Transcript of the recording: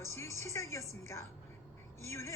것이 시작이었습니다. 이유는.